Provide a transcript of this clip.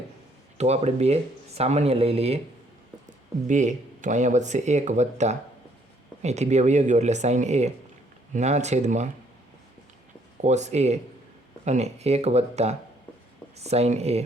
તો આપણે બે સામાન્ય લઈ લઈએ. બે, તો અહીંયા વધશે એક વત્તા, અહીંથી બે વયો ગયો એટલે સાઇન એ ના છેદમાં કોસ એ અને એક વત્તા સાઇન એ.